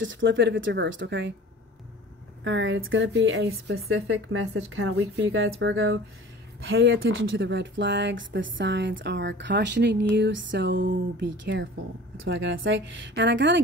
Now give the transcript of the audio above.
Just flip it if it's reversed, okay? All right, it's going to be a specific message kind of week for you guys, Virgo. Pay attention to the red flags. The signs are cautioning you, so be careful. That's what I gotta say. And I gotta